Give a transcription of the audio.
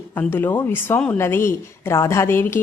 అందులో విశ్వం ఉన్నది. రాధాదేవికి